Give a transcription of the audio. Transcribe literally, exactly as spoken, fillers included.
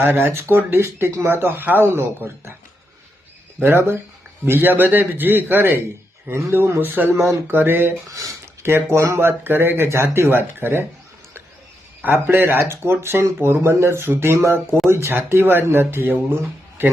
આ રાજકોટ ડિસ્ટ્રિક્ટમાં તો હાવ ન કરતા, બરાબર? બીજા બધા જી કરે ઈ, હિન્દુ મુસલમાન કરે કે કોમવાદ કરે કે જાતિવાદ કરે, આપણે રાજકોટથી પોરબંદર સુધીમાં કોઈ જાતિવાદ નથી એવડું કે.